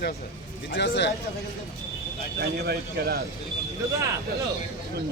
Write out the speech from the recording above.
আছে।